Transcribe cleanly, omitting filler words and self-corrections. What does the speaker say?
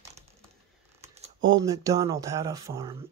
Old MacDonald had a farm,